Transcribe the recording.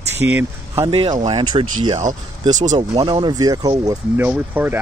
Hyundai Elantra GL. This was a one-owner vehicle with no reported